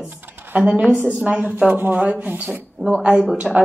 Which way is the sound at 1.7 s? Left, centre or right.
Right.